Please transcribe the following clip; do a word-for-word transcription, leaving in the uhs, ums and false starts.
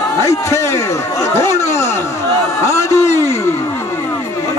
ایتھے ہونا۔ ہاں جی۔